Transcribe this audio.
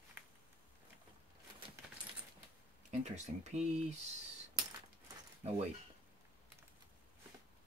Interesting piece. No, wait.